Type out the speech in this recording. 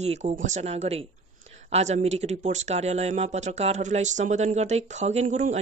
दिएको घोषणा गरे। आज मिरिक रिपोर्ट्स कार्यालयमा पत्रकारहरूलाई सम्बोधन गर्दै खगेन गुरुङ।